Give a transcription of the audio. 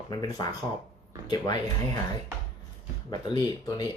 มันเป็นฝาครอบ เก็บไว้อย่าให้หาย แบตเตอรี่ตัวนี้